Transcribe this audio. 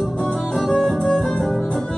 (no speech)